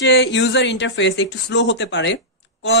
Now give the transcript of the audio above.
User interface একটু slow হতে পারে।